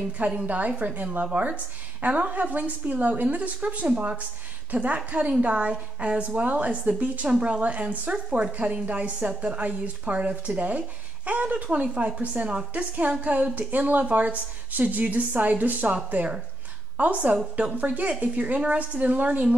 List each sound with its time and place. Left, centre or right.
0.2 s a woman's voice: right